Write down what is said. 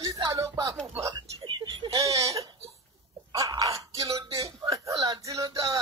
Lisa ló pa Mohbad. Ẹ ah, ah, kí ló dé? Láti ló dá.